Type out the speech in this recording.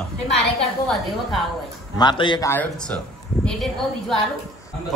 મારે કડકો વધેવો ખાવો હોય. મારે તો એક આવ્યો જ છે. એટલે કહું બીજું આલુ.